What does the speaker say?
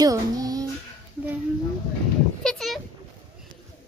Johnny. Chuchu.